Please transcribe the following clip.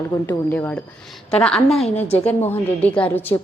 పాల్గొంటూ ఉండేవాడు. తన అన్న అయిన జగన్మోహన్ రెడ్డి గారు.